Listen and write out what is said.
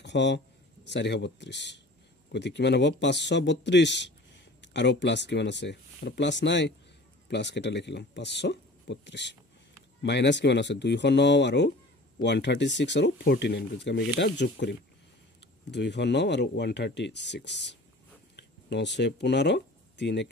100, 432। গতিকে কিমান হ'ব? 532। আৰু প্লাছ কিমান আছে? আৰু প্লাছ নাই, প্লাছ কেইটা লিখি ল'ম, 532। মাইনাছ কিমান আছে? 209 আৰু 136 আৰু 49। গতিকে আমি এইকেইটা যোগ কৰিম, 209 আৰু 136, 9 6 15, 3 1।